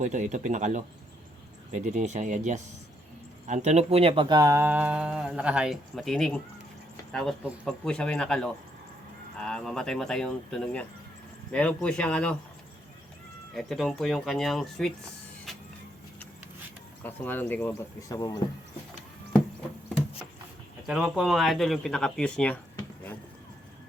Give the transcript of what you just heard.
Ito pinakalo. Pwede rin siya i-adjust. Ang tunog po niya pagka naka-high, matinig. Tapos pag po siya may nakalo, mamatay-matay yung tunog niya. Meron po siyang ano, ito naman po yung kanyang switch. Kaso nga lang, hindi ko mabat. Isa mo muna. Ito naman po mga idol yung pinaka-fuse niya. Ayan.